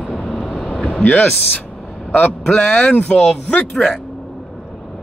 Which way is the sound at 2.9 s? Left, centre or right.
Left.